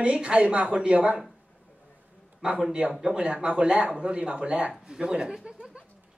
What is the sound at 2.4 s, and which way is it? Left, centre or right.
Speech, centre.